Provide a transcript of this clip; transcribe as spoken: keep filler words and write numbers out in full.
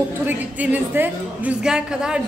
Doktora gittiğinizde rüzgar kadar.